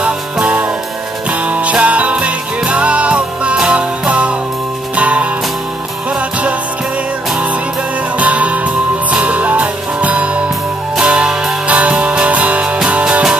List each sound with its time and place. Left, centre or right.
0.0 s music: centre
8.2 s music: right